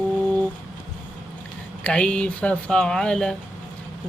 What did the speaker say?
কাইফা ফাআলা।